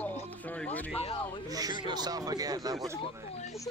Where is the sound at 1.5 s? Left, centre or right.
Centre.